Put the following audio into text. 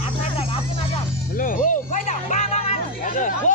Hello.